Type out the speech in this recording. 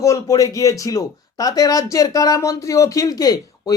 পড়ে গিয়েছিল। তাতে রাজ্যের কারামন্ত্রী অখিলকে ওই